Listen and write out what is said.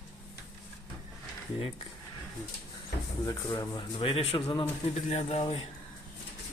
Так. Закроємо двері, щоб за нами не підглядали.